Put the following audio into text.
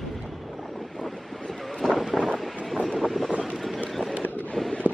(no speech)